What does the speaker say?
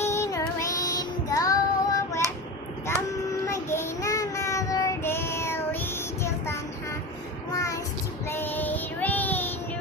Rain, go away. Come again another day. Little Tanha wants to play. Rain,